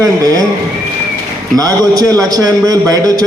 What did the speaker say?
అంటే నాకు వచ్చే 1,80,000 బయట వచ్చే.